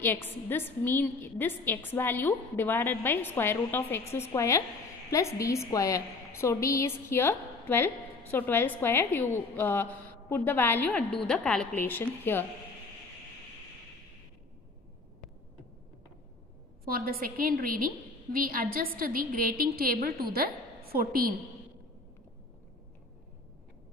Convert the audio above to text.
X. This mean this x value divided by square root of x square plus d square. So d is here 12. So 12 square, you put the value and do the calculation here. For the second reading, we adjust the grating table to the 14.